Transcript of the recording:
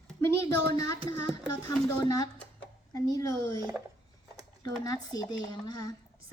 มินิโดนัทนะคะ เราทำโดนัทอันนี้เลย โดนัทสีแดงนะคะ